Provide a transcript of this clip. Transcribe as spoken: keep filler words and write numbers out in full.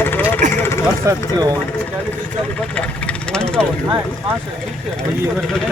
વરસાદ થયો. ચાલીસ, પિસ્તાલીસ, પચાસ, પંચાવન, સાઠ, પાંસઠ, સિત્તેર.